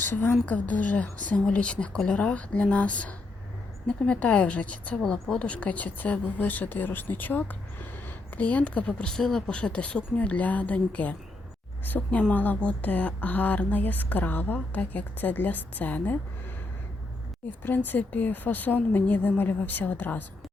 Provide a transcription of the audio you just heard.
Вишиванка в дуже символічних кольорах для нас. Не пам'ятаю вже, чи це була подушка, чи це був вишитий рушничок. Клієнтка попросила пошити сукню для доньки. Сукня мала бути гарна, яскрава, так як це для сцени. І, в принципі, фасон мені вималювався одразу.